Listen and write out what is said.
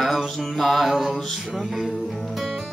Thousand miles from you.